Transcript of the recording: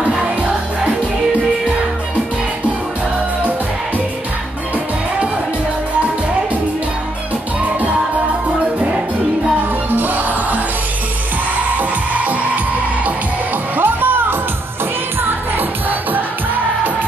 Hay otro en mi vida que curó mis heridas, me devolvió la alegría que daba por perdida. ¿Cómo? Si no tengo tu amor.